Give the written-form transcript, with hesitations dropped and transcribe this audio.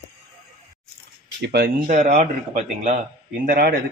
இப்போ இந்த ராட் இருக்குது பார்த்தீங்களா, இந்த ராடு எதுக்கு?